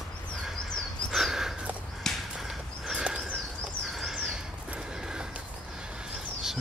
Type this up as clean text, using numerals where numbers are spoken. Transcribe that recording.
So